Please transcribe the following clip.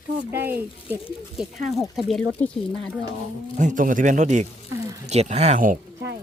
ธูปได้7756ทะเบียนรถที่ขี่มาด้วย เฮ้ยตรงกับทะเบียนรถอีก อ่า 756 ใช่